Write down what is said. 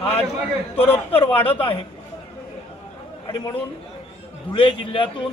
आज उत्तरोत्तर वाढत आहे आणि म्हणून धुळे जिल्ह्यातून.